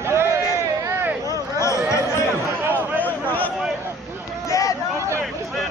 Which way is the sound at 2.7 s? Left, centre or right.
Left.